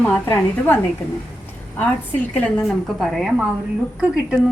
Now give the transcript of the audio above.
മാത്രമാണ് ഇത് വന്നേക്കുന്നത്. ആർട്ട് സിൽക്കിലെന്ന് നമുക്ക് പറയാം. ആ ഒരു ലുക്ക് കിട്ടുന്നു.